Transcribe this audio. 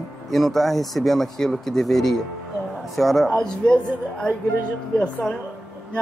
E não está recebendo aquilo que deveria. A senhora... Às vezes a Igreja Universal me